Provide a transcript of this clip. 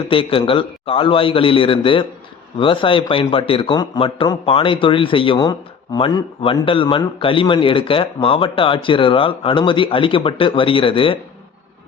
தேக்கங்கள், கால்வாய்களிலிருந்து விவசாய பயன்பாட்டிற்கும் மற்றும் பானை தொழில் செய்யவும் மண், வண்டல் மண், களிமண் எடுக்க மாவட்ட ஆட்சியர்களால் அனுமதி அளிக்கப்பட்டு வருகிறது.